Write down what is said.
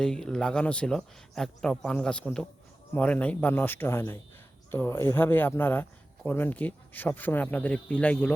লাগানো ছিল একটাও পান গাছ কিন্তু মরে নাই বা নষ্ট হয় নাই। তো এভাবে আপনারা করবেন কি, সবসময় আপনাদের এই পিলাইগুলো।